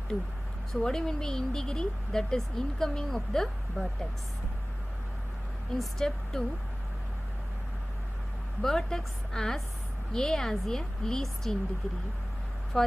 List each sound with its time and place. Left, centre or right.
0.7 s speech: centre
5.8 s speech: centre
8.6 s speech: centre
12.7 s speech: centre